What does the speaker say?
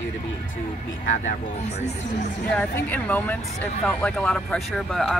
You to have that role for this team? Yeah, I think in moments it felt like a lot of pressure, but I